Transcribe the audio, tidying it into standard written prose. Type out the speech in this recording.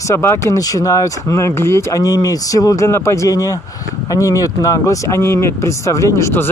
Собаки начинают наглеть, они имеют силу для нападения, они имеют наглость, они имеют представление, что за